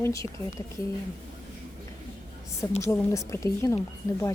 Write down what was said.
Пончики такі, можливо, вони з протеїном, не бачу.